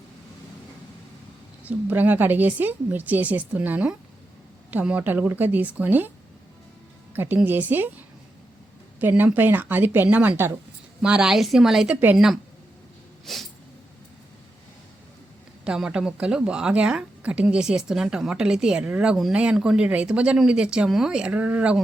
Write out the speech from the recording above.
శుభ్రంగా కడిగేసి మిర్చి వేసేస్తున్నాను. టమోటాలు కూడా తీసుకొని కటింగ్ చేసి పెన్నం పైన, అది పెన్నం అంటారు మా రాయలసీమలో అయితే పెన్నం. టమాటా ముక్కలు బాగా కటింగ్ చేసి వేస్తున్నాను. టమాటాలు అయితే ఎర్రగా ఉన్నాయి అనుకోండి, రైతు బజార్ నుండి తెచ్చాము, ఎర్రగా.